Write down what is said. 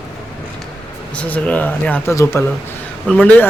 असं सगळं. आणि आता झोपायला पण म्हणजे.